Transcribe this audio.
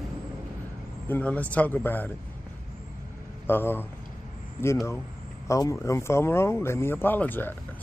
You know, let's talk about it. You know, if I'm wrong, let me apologize.